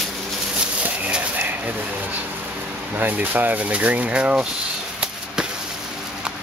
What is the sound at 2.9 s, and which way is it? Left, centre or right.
Speech, right.